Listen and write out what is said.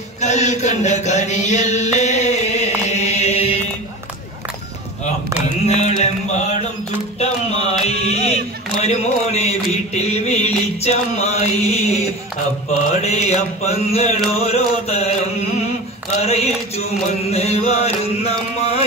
കൽക്കണ്ട കനിയല്ലേ. അപ്പങ്ങളെമ്പാടും ചുട്ടമ്മായി മരുമോനെ വീട്ടിൽ വിളിച്ചമ്മായി. അപ്പാടെ അപ്പങ്ങൾ ഓരോ തരം അറയിൽ ചുമന്ന് വരുന്നമ്മായി.